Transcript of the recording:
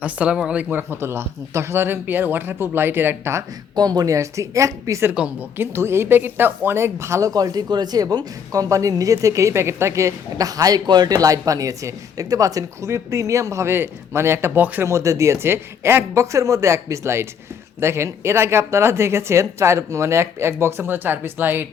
আসসালামু আলাইকুম রহমতুল্লাহ। 10,000 ampere waterproof লাইটের একটা কম্বো নিয়ে আসছি, এক পিসের কম্বো। কিন্তু এই প্যাকেটটা অনেক ভালো কোয়ালিটি করেছে এবং কোম্পানি নিজে থেকেই প্যাকেটটাকে একটা high quality light বানিয়েছে। দেখতে পাচ্ছেন খুবই প্রিমিয়ামভাবে মানে একটা বক্সের মধ্যে দিয়েছে, এক বক্সের মধ্যে এক পিস লাইট। দেখেন, এর আগে আপনারা দেখেছেন চার মানে এক বক্সের মধ্যে 4 পিস লাইট।